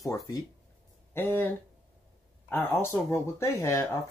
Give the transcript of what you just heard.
4 feet. And I also wrote what they had. I